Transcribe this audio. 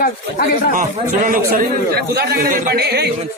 చూడండి ఒకసారి.